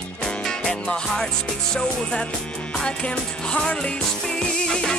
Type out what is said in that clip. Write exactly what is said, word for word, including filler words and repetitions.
And my heart speaks so that I can hardly speak.